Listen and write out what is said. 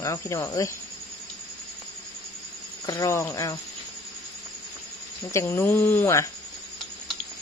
เอาพี่น้องเอ้ย กรองเอา มันจั่งนัว